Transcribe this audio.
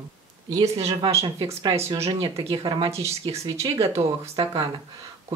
Если же в вашем фикс-прайсе уже нет таких ароматических свечей, готовых в стаканах,